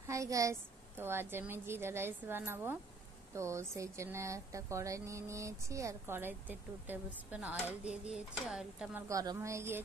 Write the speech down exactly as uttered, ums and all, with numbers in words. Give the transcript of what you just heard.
Hi guys, তো আজ আমি জিরা রাইস বানাবো। তো সেই জন্য একটা কড়াই নিয়ে নিয়েছি, আর কড়াইতে two table spoon oil দিয়ে দিয়েছি। অয়েলটা আমার গরম হয়ে গিয়েছে।